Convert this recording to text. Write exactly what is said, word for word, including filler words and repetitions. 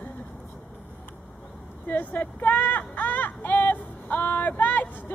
Tussen K A F, arbeid.